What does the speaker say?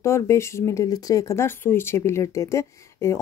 500 mililitreye kadar su içebilir dedi.